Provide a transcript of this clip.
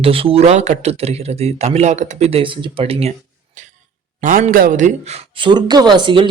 இந்த சூரா கற்றுத்தருகிறது. தமிழாக்கத்தை போய் தயவு செஞ்சு படிங்க. நான்காவது, சொர்க்கவாசிகள்.